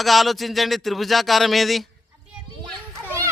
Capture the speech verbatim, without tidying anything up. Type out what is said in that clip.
ఆలోచించండి, త్రిభుజాకారం ఏది?